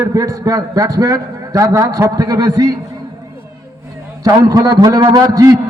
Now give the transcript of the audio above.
Batsman যার run সব থেকে বেশি, চাউলখোলা ভোলে বাবার জিত।